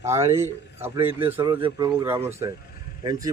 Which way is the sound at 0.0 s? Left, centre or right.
Centre.